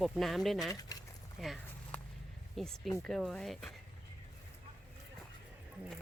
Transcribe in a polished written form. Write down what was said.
บบน้ำด้วยนะ เนี่ย มีสปริงเกิลไว้